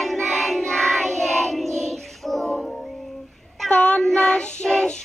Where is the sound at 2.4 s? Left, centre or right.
Centre.